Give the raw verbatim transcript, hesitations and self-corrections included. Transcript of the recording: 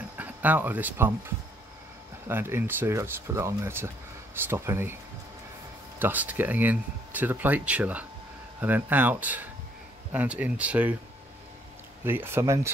Out of this pump and into, I'll just put that on there to stop any dust getting in to the plate chiller, and then out and into the fermenter.